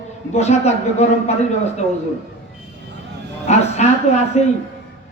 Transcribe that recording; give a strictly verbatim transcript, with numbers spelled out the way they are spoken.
বসা থাকবে, গরম পানির ব্যবস্থা হুজুর, আর চা তো আছেই।